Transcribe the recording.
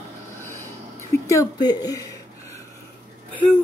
To dump it.